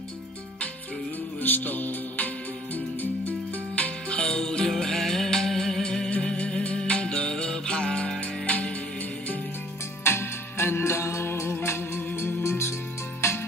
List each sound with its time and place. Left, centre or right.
1.4 s music: left
4.4 s music: centre; by 8.7 s left
10.0 s music: left
12.1 s music: left